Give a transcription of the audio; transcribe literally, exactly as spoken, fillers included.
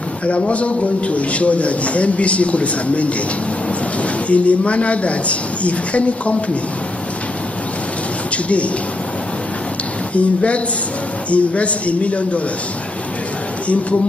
And I'm also going to ensure that the N B C Code is amended in a manner that if any company today invests, invests a million dollars in promoting